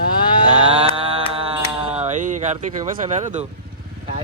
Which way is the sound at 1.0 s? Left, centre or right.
Right.